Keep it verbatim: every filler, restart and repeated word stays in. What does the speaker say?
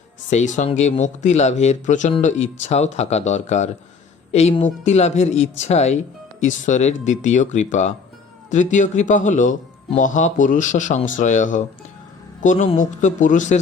সেই সঙ্গে মুক্তি লাভের প্রচণ্ড ইচ্ছাও থাকা দরকার। এই মুক্তি লাভের ইচ্ছাই ঈশ্বরের দ্বিতীয় কৃপা। তৃতীয় কৃপা হল মহাপুরুষ সংশ্রয়। কোনো মুক্ত পুরুষের।